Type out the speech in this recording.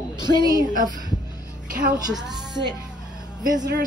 Plenty of couches to sit visitors.